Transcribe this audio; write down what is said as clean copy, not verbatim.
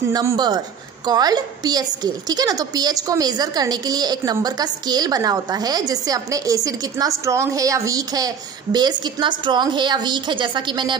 Number called pH scale, ठीक है ना। तो पीएच को मेजर करने के लिए एक नंबर का स्केल बना होता है जिससे अपने एसिड कितना स्ट्रॉन्ग है या वीक है, बेस कितना स्ट्रॉन्ग है या वीक है, जैसा कि मैंने।